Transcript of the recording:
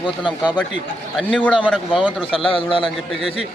పోతున్నాం కాబట్టి అన్నీ కూడా మనకు భగవంతుడు చల్లగా చూడాలని చెప్పేసి.